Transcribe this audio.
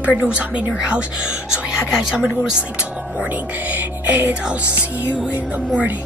Knows I'm in her house. So yeah, guys, I'm gonna go to sleep till the morning, and I'll see you in the morning.